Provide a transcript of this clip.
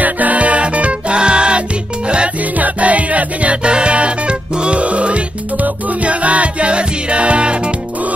Gaki, abasinya kaira Kenyatta. Ui, ogokumia gaki agasira.